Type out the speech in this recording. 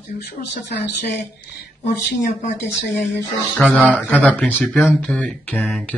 Ușor să face, oricine poate să ia, e ușor să Cada principiante que.